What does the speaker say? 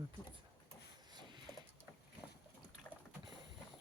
Летиться.